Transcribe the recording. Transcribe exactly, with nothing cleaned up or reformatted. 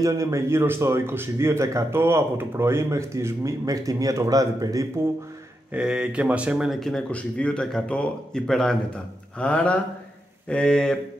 Τέλειωνε με γύρω στο είκοσι δύο τοις εκατό από το πρωί μέχρι τις, μέχρι τη μία το βράδυ περίπου ε, και μας έμενε και ένα είκοσι δύο τοις εκατό υπεράνετα. Άρα ε,